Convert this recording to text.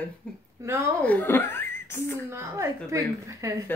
No, not like Pigpen.